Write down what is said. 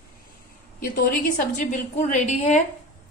ये तोरी की सब्जी बिल्कुल रेडी है।